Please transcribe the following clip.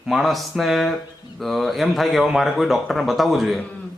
માણસને એમ થાય કે હવે મારે કોઈ ડૉક્ટરને બતાવવું જોઈએ.